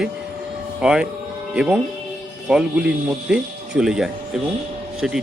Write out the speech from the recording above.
হয় এবং ফলগুলির মধ্যে চলে যায় এবং সেটি।